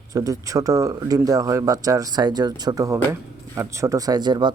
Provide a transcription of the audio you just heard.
যদি ছোট ডিম দেওয়া হয় বাচ্চার সাইজও ছোট হবে, আর ছোট সাইজের।